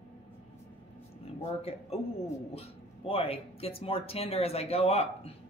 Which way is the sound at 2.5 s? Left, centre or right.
Left.